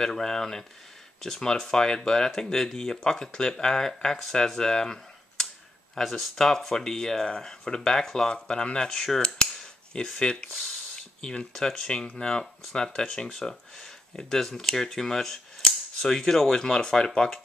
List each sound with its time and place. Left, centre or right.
0.0 s speech: centre
8.8 s speech: centre
9.6 s a sound: centre
10.1 s speech: left
11.0 s a sound: centre
11.5 s speech: centre